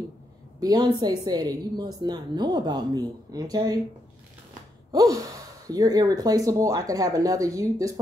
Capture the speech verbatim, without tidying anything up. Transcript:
Beyonce said it. You must not know about me, okay? Oh, you're irreplaceable. I could have another you. This